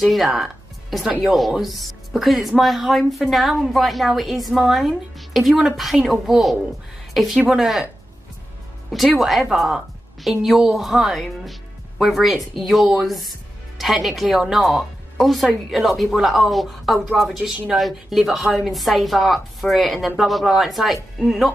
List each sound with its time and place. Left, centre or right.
0.0 s speech: centre
8.9 s speech: centre